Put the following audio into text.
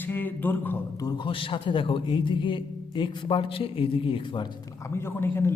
দৈর্ঘ্যর সাথে দেখো এইদিকে এক্স বাড়ছে, এইদিকে এক্স বাড়ছে। তাহলে আমি যখন এখানে